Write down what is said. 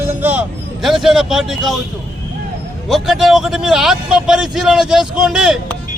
విధంగా జనసేన పార్టీ కావచ్చు, ఒక్కటే ఒకటి మీరు ఆత్మ పరిశీలన చేసుకోండి.